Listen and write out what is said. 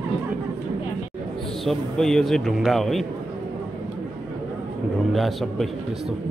सबै यो चाहिँ ढुङ्गा हो है, ढुङ्गा सबै यस्तो।